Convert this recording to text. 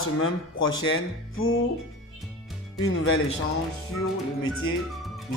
Semaine prochaine pour une nouvelle échange sur le métier.